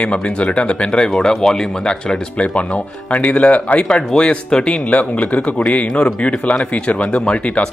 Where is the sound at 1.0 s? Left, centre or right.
Centre.